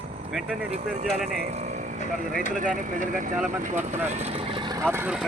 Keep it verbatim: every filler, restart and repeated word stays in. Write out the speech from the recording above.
వెంటనే రిపేర్ చేయాలని మరి రైతులు కానీ ప్రజలు కానీ చాలామంది కోరుతున్నారు. ఆత్మూరు.